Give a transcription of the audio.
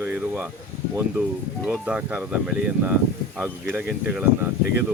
ಇರುವ ಒಂದು ಬೃಹದಾಕಾರದ ಮೆಳೆಯನ್ನು ಹಾಗೂ ಗಿಡಗೆಂಟೆಗಳನ್ನು ತೆಗೆದು.